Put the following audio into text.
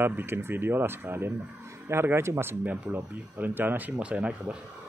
Bikin video lah sekalian. Ya harganya cuma 90 lebih. Rencana sih mau saya naik ke bos.